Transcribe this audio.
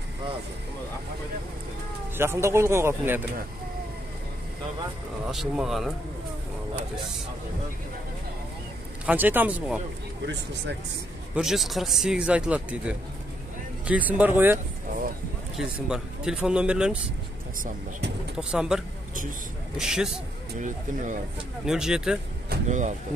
Taza. Jaqında qoyılǵan ǵoy akkumulyator. Ashılmaǵanı. Молодец. Qansha aytamız buǵan? 148. 148 aytıladı deydi. Kelisim bar ǵoy, ya? Awa. Kelisim bar. Telefon nomerlerimiz? 91. 91. 300. 300. 07 06. 07. 06.